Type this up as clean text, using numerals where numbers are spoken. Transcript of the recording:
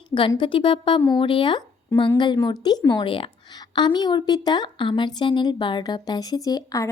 গণপতি বাপ্পা মোরেয়া, মঙ্গলমূর্তি মোরেয়া। আমি অর্পিতা, আমার channel bird of প্যাসেজে R.